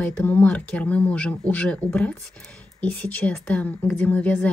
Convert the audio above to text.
Поэтому маркер мы можем уже убрать. И сейчас там, где мы вязали